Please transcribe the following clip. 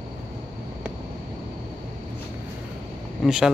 इंशाअल्लाह।